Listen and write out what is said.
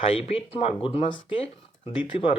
Hybrid মাগুর মাছকে দিতে পারবেন।